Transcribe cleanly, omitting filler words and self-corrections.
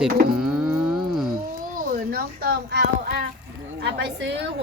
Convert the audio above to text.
10 โอ้ น้องตองเอาไปซื้อ